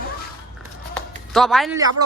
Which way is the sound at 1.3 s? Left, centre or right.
Centre.